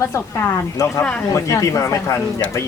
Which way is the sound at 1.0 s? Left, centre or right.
Centre.